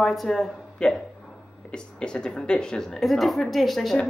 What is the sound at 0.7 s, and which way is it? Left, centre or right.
Speech, centre.